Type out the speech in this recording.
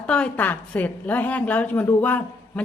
ต้อยตากเสร็จแล้วแห้งแล้วจะมาดูว่ามัน